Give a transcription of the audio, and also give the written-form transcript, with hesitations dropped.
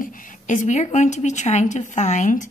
Is we are going to be trying to find